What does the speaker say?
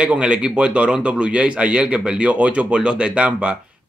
Con el equipo de Toronto Blue Jays ayer, que perdió 8-2 de Tampa.